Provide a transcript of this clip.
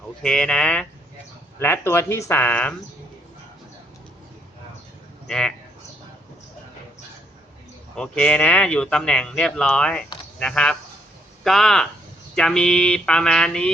โอเคนะ และตัวที่3นะ โอเคนะ อยู่ตำแหน่งเรียบร้อยนะครับ ก็จะมีประมาณนี้